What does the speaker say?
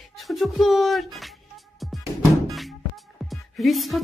Çocuklar. Hulusi.